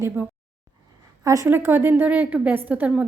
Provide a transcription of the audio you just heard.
দেব। আসলে কদিন ধরে একটু ব্যস্ততার মধ্যে।